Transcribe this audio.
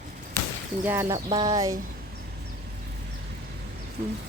กินยาระบาย